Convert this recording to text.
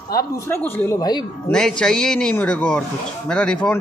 आप दूसरा कुछ ले लो भाई। नहीं चाहिए ही नहीं मेरे को और कुछ, मेरा रिफंड।